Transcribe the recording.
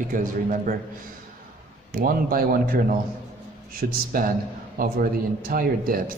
Because remember, 1 by 1 kernel should span over the entire depth.